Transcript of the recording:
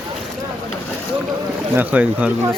দেখো এই ঘরগুলো।